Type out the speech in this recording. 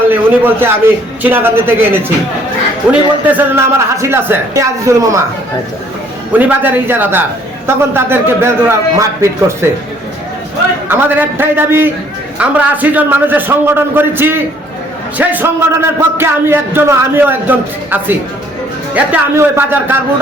উনি বলছে আমি চিনাকান্দি থেকে এনেছি। উনি বলতেছেন না আমার হাসিল আছে। আজিজুল মামা, উনি বাজারে ইজারাদার। তখন তাদেরকে বেদরা মারপিট করছে। আমাদের একটাই দাবি, আমরা 80 জন মানুষের সংগঠন করেছি, সেই সংগঠনের পক্ষে আমিও একজন আছি। এতে আমি ওই বাজার কার্বুট।